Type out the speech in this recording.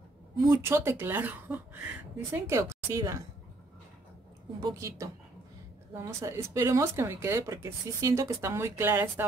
Mucho te claro. Dicen que oxida un poquito. Esperemos que me quede porque sí siento que está muy clara esta.